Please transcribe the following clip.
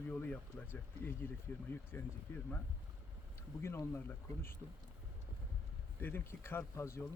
Yolu yapılacaktı. İlgili firma, yüklenici firma. Bugün onlarla konuştum. Dedim ki Karpaz yolunu